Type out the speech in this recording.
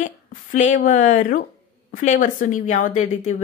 Flavours ನೀವು ಯಾವುದೇ ರೀತಿ.